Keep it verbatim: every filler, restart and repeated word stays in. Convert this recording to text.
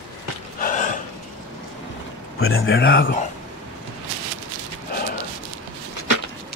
Pueden ver algo.